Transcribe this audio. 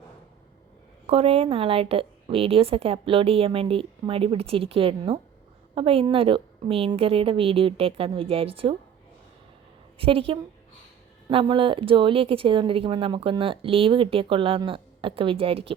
കുറേ നാളായിട്ട് വീഡിയോസൊക്കെ അപ്ലോഡ് ചെയ്യാൻ വേണ്ടി മടി പിടിച്ചിരിക്കുമായിരുന്നു. അപ്പോൾ ഇന്നൊരു മീൻ കറിയുടെ വീഡിയോ ഇട്ടേക്കാമെന്ന് വിചാരിച്ചു. ശരിക്കും നമ്മൾ ജോലിയൊക്കെ ചെയ്തുകൊണ്ടിരിക്കുമ്പോൾ നമുക്കൊന്ന് ലീവ് കിട്ടിയാൽ കൊള്ളാമെന്ന് ഒക്കെ വിചാരിക്കും.